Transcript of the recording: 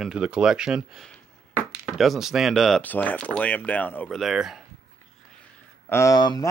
To the collection. It doesn't stand up, so I have to lay him down over there.